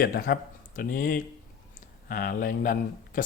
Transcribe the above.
นะครับ ตัวนี้ แรงดันกระ